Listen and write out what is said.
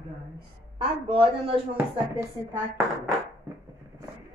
Agora nós vamos acrescentar aqui.